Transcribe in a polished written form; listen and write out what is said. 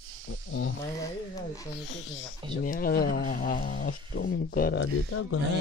やだ、布団から出たくない。